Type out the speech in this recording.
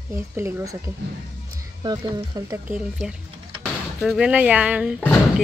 Y es peligroso aquí. Solo que me falta aquí limpiar. Pues bueno, ya.